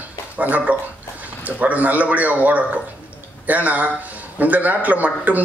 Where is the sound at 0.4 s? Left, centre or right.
Right.